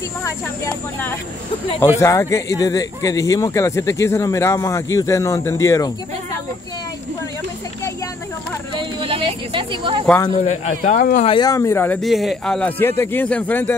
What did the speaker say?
Fuimos a chambear con la... O sea que, y desde que dijimos que a las 7:15 nos mirábamos aquí, ustedes no entendieron. Que pensamos que, bueno, yo pensé que allá nos íbamos a reunir. Cuando estábamos allá, mira, les dije a las 7:15 enfrente.